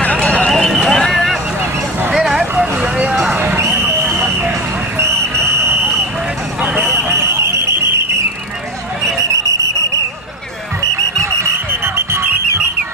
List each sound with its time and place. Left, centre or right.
0.5 s vehicle: centre
3.0 s a sound: centre
4.9 s vehicle: right
7.1 s fire alarm: right
10.8 s music: right